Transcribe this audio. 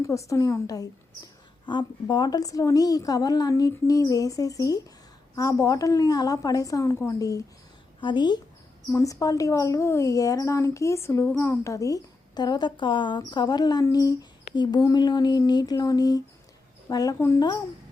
వస్తూనే ఉంటాయి. ఆ బాటిల్స్లోని ఈ కవర్లు అన్నిటినీ వేసేసి ఆ బాటిల్ని అలా పడేసామనుకోండి, అది మున్సిపాలిటీ వాళ్ళు ఏరడానికి సులువుగా ఉంటుంది. తర్వాత కవర్లన్నీ ఈ భూమిలోని నీటిలోని వెళ్ళకుండా.